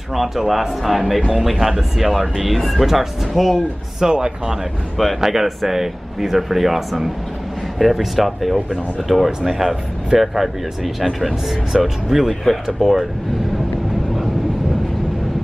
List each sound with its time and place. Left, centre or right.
0.1 s speech: centre
4.0 s speech: centre
9.5 s speech: centre